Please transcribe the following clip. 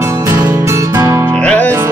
Je